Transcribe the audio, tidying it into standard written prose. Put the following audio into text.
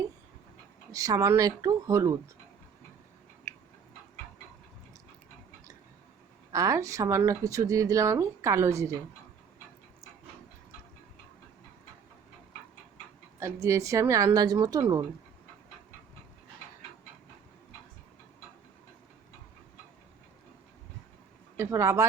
সামান্য একটু হলুদ আর সামান্য কিছু দিয়ে দিলাম আমি কালো জিরে। আর দিয়েছি আমি আন্দাজ মতো নুন। এরপর আবার।